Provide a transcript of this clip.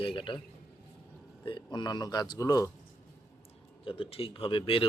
জায়গাটা, অন্যান্য গাছগুলো যাতে ঠিকভাবে বেড়ে।